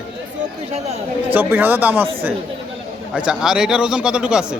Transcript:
24,000 দাম হচ্ছে। আচ্ছা, আর এটার ওজন কতটুকু আছে?